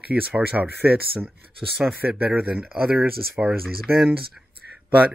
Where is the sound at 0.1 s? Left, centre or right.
Right.